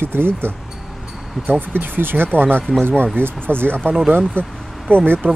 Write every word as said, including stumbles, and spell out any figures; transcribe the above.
e trinta, então fica difícil de retornar aqui mais uma vez para fazer a panorâmica. Prometo para